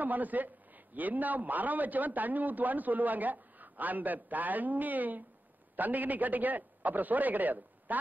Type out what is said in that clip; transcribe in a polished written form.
மனசு. என்ன மரம் வச்சவன் தண்ணி ஊத்துவான்னு சொல்லுவாங்க. அந்த தண்ணி தண்ணி கிண்ணி கேட்டீங்க அப்புறம் சோறே கிடையாது.